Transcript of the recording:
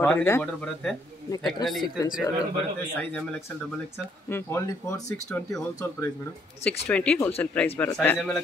Border ಬರುತ್ತೆ. Neck ನಲ್ಲಿ ಈ ತರ ಥ್ರೆಡ್ ವರ್ಕ್ ಬರುತ್ತೆ. Size M L XL double XL, only for 620 wholesale price, madam. 620 wholesale price ಬರುತ್ತೆ. Size M L.